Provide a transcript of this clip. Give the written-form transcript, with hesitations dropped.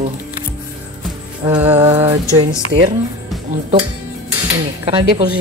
Joint setir untuk ini, karena dia posisi.